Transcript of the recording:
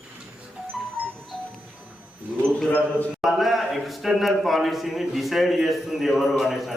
Groups రాసి వచ్చింది. వాళ్ళ ఎక్స్టర్నల్ పాలసీని డిసైడ్ చేస్తుంది ఎవరు అనేసి.